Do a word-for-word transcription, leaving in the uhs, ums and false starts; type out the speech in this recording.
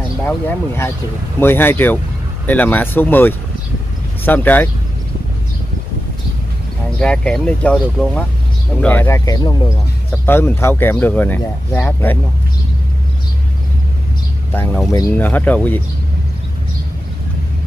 Em báo giá mười hai triệu. mười hai triệu. Đây là mã số mười. Sam trái. Hàng ra kẽm đi chơi được luôn á. Đúng rồi. Ra kẽm luôn được rồi. Sắp tới mình tháo kẽm được rồi nè. Dạ, ra hết kẽm luôn. Tàn đầu mịn hết rồi quý vị.